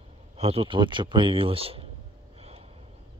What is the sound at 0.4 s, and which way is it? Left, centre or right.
Speech, right.